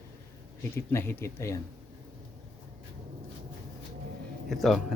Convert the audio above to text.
Hitit na hitit, ayan. Ito.